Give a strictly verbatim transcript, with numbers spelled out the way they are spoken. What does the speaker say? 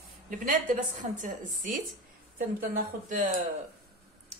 البنات دابا سخنت الزيت، تنبدا ناخذ.